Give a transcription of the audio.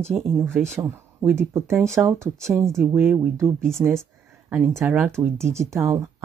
Innovation with the potential to change the way we do business and interact with digital.